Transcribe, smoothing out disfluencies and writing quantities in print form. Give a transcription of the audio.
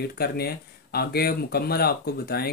करने हैं। आगे मुकम्मल आपको बताएंगे।